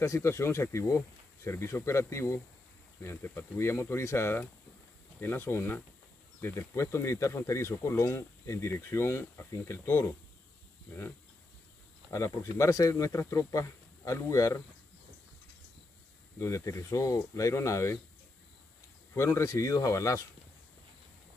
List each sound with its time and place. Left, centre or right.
0.0 s speech: left
12.1 s speech: left
16.3 s speech: left
19.1 s speech: left